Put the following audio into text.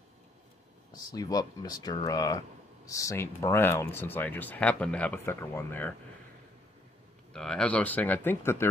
Sleeve up Mr. St. Brown, since I just happened to have a thicker one there. As I was saying, I think that